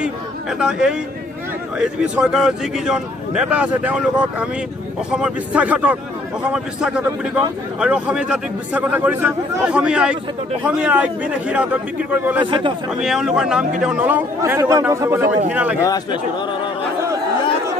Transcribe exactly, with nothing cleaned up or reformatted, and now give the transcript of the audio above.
এটা এই A G P চৰকাৰৰ যিকেইজন নেতা আছে, তেওঁলোকক আমি অসমৰ বিশ্বাসঘাতক, অসমৰ বিশ্বাসঘাতক বুলি কওঁ। আৰু অসমীয়া জাতিক বিশ্বাসঘাতক কৰিছে, অসমীয়া আইক অসমীয়া আইক বিদেশীৰ হাতত বিক্ৰী কৰিব ওলাইছে। আমি এওঁলোকৰ নাম কেতিয়াও নলওঁ, এওঁলোকৰ নাম ল'বলৈ আমাৰ ঘৃণা লাগে।